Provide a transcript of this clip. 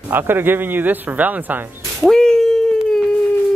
I could have given you this for Valentine's. Whee!